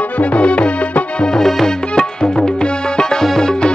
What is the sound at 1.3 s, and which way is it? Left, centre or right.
Music, centre.